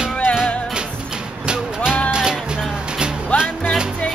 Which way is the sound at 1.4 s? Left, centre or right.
Centre.